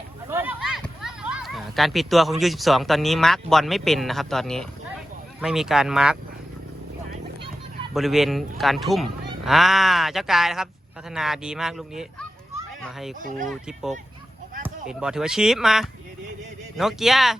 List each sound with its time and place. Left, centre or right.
0.3 s speech: centre
7.1 s a sound: centre
7.9 s a child's voice: centre
13.2 s speech: right
13.5 s speech: centre